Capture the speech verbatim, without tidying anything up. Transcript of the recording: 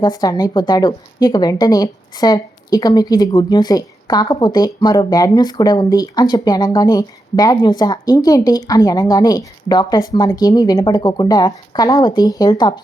Stun అయిపోతాడు. ఇక వెంటనే, సార్, ఇక మీకు ఇది గుడ్ న్యూసే, కాకపోతే మరో బ్యాడ్ న్యూస్ కూడా ఉంది అని చెప్పి అనగానే, బ్యాడ్ న్యూసా, ఇంకేంటి అని అనగానే, డాక్టర్స్ మనకేమీ వినపడుకోకుండా కళావతి హెల్త్.